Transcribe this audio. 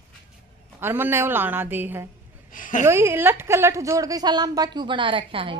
और मन्ने उलाना दे है। यो ही लठ के लठ जोड़ के इसा लंबा क्यों बना रखा है?